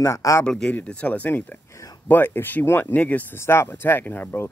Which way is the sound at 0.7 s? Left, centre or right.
Centre.